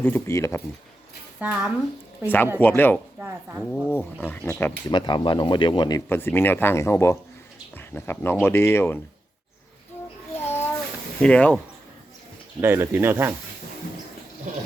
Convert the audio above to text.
อายุจักปีแล้วครับนี่ 3 ปี 3 ขวบแล้ว จ้า3 โอ้อ่ะนะครับสิมาถามว่าน้องโมเดลงวดนี้เพิ่นสิมีแนวทางให้เฮาบ่อ่ะนะครับน้องโมเดล นี่แล้ว ได้ละที่แนวทาง